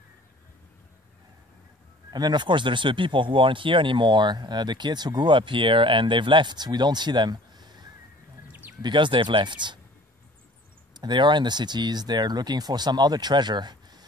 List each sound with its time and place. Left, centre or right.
2.0 s speech: right
8.5 s a sound: right
8.8 s speech: right
11.0 s speech: right